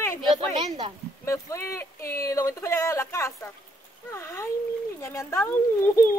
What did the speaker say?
Yo tremenda. Me fui y lo momento fue llegar a la casa. Ay, mi niña, me han dado.